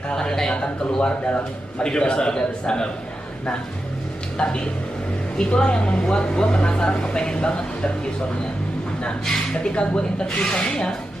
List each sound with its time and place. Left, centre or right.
0.1 s speech: centre
4.4 s speech: left
9.2 s speech: centre
9.6 s speech: left